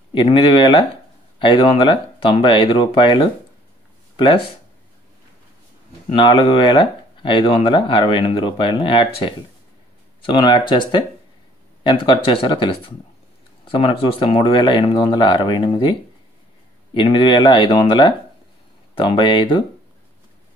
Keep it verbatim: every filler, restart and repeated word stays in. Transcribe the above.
ఎనిమిది వేల ఐదు వందల తొంభై ఐదు రూపాయలు ప్లస్ నాలుగు వేల ఐదు వందల అరవై ఎనిమిది రూపాయలను యాడ్ చేయాలి. సో మనం యాడ్ చేస్తే ఎంత ఖర్చు చేశారో తెలుస్తుంది. సో మనకు చూస్తే మూడు వేల ఎనిమిది వందల అరవై ఎనిమిది, ఎనిమిది వేల ఐదు వందల తొంభై ఐదు.